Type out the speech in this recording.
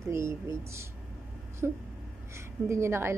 Cleavage. Hindi niyo na kailangan.